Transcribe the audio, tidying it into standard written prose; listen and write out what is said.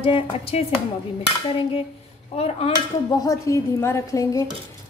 जाए। अच्छे से हम अभी मिक्स करेंगे और आंच को बहुत ही धीमा रख लेंगे।